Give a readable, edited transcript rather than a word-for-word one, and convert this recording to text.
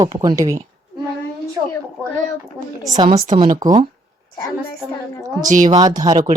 ఒప్పుకుంటివి. మంచి ఒప్పుకోలు ఒప్పుకుంటివి. సమస్తమునకు సమస్తమునకు జీవాధారకుడు.